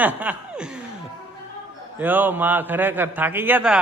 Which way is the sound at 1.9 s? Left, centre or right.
Centre.